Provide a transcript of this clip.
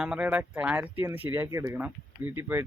ക്യാമറയുടെ ക്ലാരിറ്റി ഒന്ന് ശരിയാക്കി എടുക്കണം വീട്ടിൽ പോയിട്ട്.